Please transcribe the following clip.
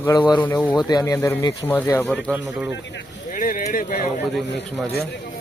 ગળવાળું ને એવું હોતે આની અંદર મિક્સમાં છે. આ પ્રકારનું થોડુંક આવું બધું મિક્સમાં છે.